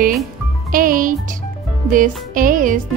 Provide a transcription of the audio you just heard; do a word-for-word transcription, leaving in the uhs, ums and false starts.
Eight. This is